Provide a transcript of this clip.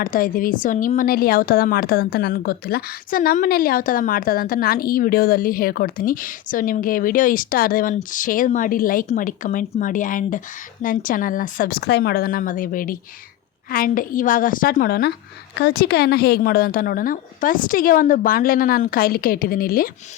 ಮಾಡ್ತಾಯಿದ್ದೀವಿ. ಸೊ ನಿಮ್ಮ ಮನೇಲಿ ಯಾವ ಥರ ಮಾಡ್ತಾರಂತ ನನಗೆ ಗೊತ್ತಿಲ್ಲ. ಸೊ ನಮ್ಮ ಮನೇಲಿ ಯಾವ ಥರ ಮಾಡ್ತಾರಂತ ನಾನು ಈ ವಿಡಿಯೋದಲ್ಲಿ ಹೇಳ್ಕೊಡ್ತೀನಿ. ಸೊ ನಿಮಗೆ ವಿಡಿಯೋ ಇಷ್ಟ ಆದರೆ ಒಂದು ಶೇರ್ ಮಾಡಿ, ಲೈಕ್ ಮಾಡಿ, ಕಮೆಂಟ್ ಮಾಡಿ ಆ್ಯಂಡ್ ನನ್ನ ಚಾನಲ್ನ ಸಬ್ಸ್ಕ್ರೈಬ್ ಮಾಡೋದನ್ನು ಮರಿಬೇಡಿ. ಆ್ಯಂಡ್ ಇವಾಗ ಸ್ಟಾರ್ಟ್ ಮಾಡೋಣ. ಕರ್ಜಿಕಾಯನ್ನು ಹೇಗೆ ಮಾಡೋದಂತ ನೋಡೋಣ. ಫಸ್ಟಿಗೆ ಒಂದು ಬಾಣಲೆನ ನಾನು ಕಾಯಲಿಕ್ಕೆ ಇಟ್ಟಿದ್ದೀನಿ ಇಲ್ಲಿ.